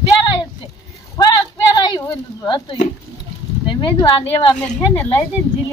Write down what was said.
પહેરાય જ છે, ફળક પહેરાયું હતું. ને મેં કીધું આને એવા મેં છે ને લઈ દે ને.